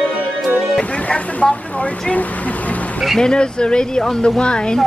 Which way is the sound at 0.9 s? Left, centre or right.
Left.